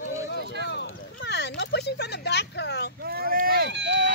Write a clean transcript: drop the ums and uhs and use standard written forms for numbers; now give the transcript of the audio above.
Come on, no pushing from the back, girl.